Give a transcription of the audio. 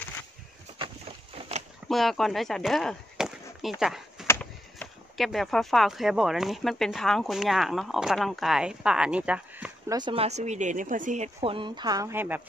เมือก่อนเด้อจ้ะเด้อ นี่จ้ะ เก็บแบบฟ้าวๆ เคยบอกแล้วนี่ มันเป็นทางคนย่างเนาะ ออกกำลังกายป่านี่จ้ะ โดยส่วนมากสวีเดนนี่เพิ่นสิเฮ็ดคนทางให้แบบ